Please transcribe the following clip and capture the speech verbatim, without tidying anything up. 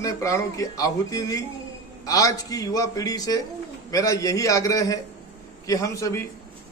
प्राणों की आहुति दी। आज की युवा पीढ़ी से मेरा यही आग्रह है कि हम सभी।